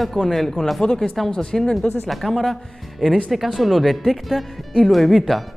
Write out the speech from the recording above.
Con la foto que estamos haciendo, entonces la cámara en este caso lo detecta y lo evita.